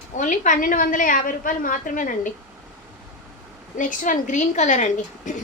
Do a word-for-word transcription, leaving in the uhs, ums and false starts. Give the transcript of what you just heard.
Only పన్నెండు వందల యాభై రూపాయలు మాత్రమేనండి. Next one green colour అండి.